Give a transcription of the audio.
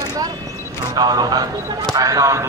उनका अवलोकन पहला और।